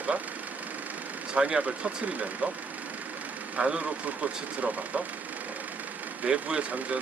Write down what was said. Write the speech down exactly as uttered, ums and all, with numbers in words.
장약을 터트리면서 안으로 불꽃이 들어가서 내부에 장전.